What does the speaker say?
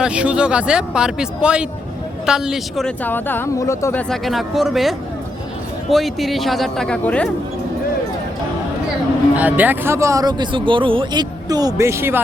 সুযোগ আছে। Per piece 45 করে চাওয়া দাম, মূলত বেচা কেনা করবে 35,000 টাকা করে। দেখাবো আরো কিছু গরু একটু বেশি।